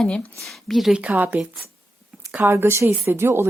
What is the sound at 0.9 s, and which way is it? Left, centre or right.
Speech, right.